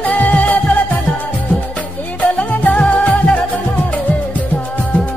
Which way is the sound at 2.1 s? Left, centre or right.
Left.